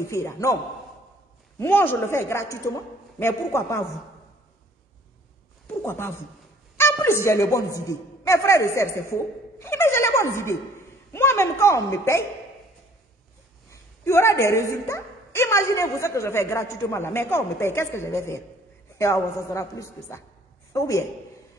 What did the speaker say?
Fait là. Non. Moi, je le fais gratuitement. Mais pourquoi pas vous? Pourquoi pas vous? En plus, j'ai les bonnes idées. Mes frères et sœurs, c'est faux. Mais j'ai les bonnes idées. Moi-même, quand on me paye, il y aura des résultats. Imaginez-vous ce que je fais gratuitement là. Mais quand on me paye, qu'est-ce que je vais faire? Et ah, ça sera plus que ça. Ou bien.